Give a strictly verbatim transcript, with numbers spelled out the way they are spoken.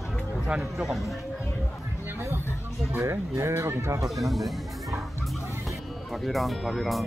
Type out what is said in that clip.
우산이 필요가 없네. 얘? 얘가 괜찮을 것 같긴 한데. 밥이랑 밥이랑.